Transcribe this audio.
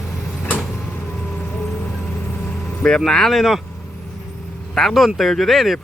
แบบหนาเลยเนาะ ตักโดนเติบอยู่เด้นี่